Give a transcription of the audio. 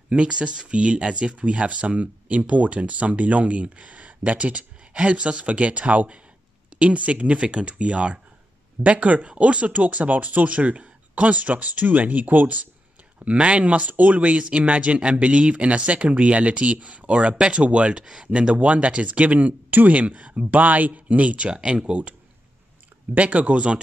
Makes us feel as if we have some importance, some belonging, that it helps us forget how insignificant we are. Becker also talks about social constructs too, and he quotes, "Man must always imagine and believe in a second reality or a better world than the one that is given to him by nature," end quote. Becker goes on to